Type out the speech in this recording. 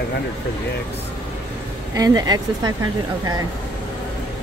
500 for the X. And the X is 500? Okay.